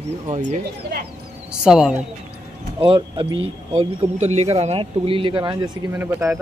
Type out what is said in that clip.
और ये सब आ गए। और अभी और भी कबूतर लेकर आना है, टुगली लेकर आना है, जैसे कि मैंने बताया था।